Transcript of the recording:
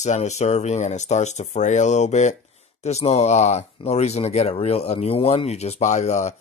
And you're serving and it starts to fray a little bit, there's no reason to get a new one. You just buy the